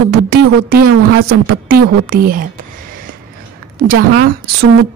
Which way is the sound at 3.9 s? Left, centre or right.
Right.